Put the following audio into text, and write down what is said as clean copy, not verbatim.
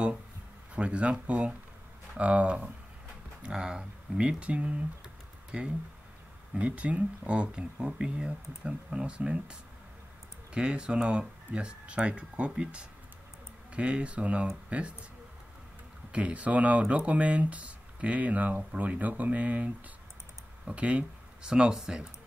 For example, meeting, okay, meeting, or can copy here, for example, announcement. Okay, so now just try to copy it. Okay, so now paste. Okay, so now document. Okay, now upload the document. Okay, so now save.